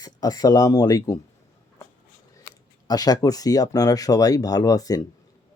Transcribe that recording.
আসসালামু আলাইকুম। আশা করছি আপনারা সবাই ভালো আছেন।